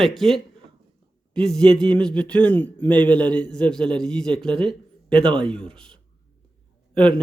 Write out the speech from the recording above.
Ki biz yediğimiz bütün meyveleri, sebzeleri, yiyecekleri bedava yiyoruz. Örneğin.